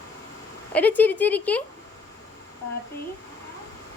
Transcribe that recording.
ഒരു ചിരിച്ചിരിക്കേ. പാത്തി.